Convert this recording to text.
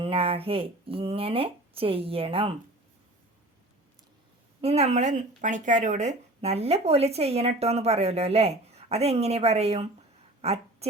ഹേ, ഇങ്ങനെ ചെയ്യണം. ഇനി നമ്മൾ പണിക്കാരോട് നല്ല പോലെ ചെയ്യണം കേട്ടോ എന്ന് പറയുമല്ലോ അല്ലേ? അതെങ്ങനെ പറയും? അച്ഛ.